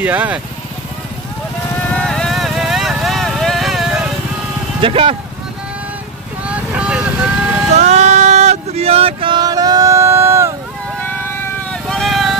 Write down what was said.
है। जगह। सत श्री अकाल।